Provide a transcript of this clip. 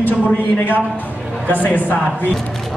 ชลบุรีนะครับ เกษตรศาสตร์วี